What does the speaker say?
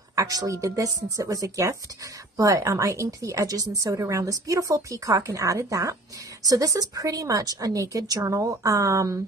Actually did this since it was a gift, but I inked the edges and sewed around this beautiful peacock and added that. So this is pretty much a naked journal.